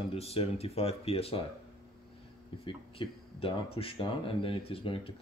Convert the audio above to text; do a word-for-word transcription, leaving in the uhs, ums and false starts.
hundred seventy-five P S I. If we keep down, push down, and then it is going to